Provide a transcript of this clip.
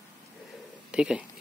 ठीक है।